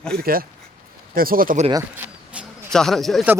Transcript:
이렇게 그냥 속았다 버리면. 자, 하나 일단.